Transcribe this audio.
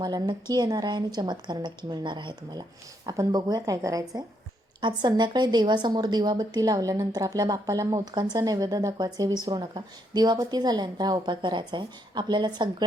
तुम्हाला नक्की येणार आहे आणि चमत्कार नक्की मिळणार आहे तुम्हाला. आपण बघूया काय करायचं आहे. आज संध्याकाळी देवासमोर दिवाबत्ती लावल्यानंतर आपल्या बाप्पाला मोदकांचा नैवेद्य दाखवायचं हे विसरू नका. दिवाबत्ती झाल्यानंतर हा उपाय करायचा आहे आपल्याला. सगळ्या.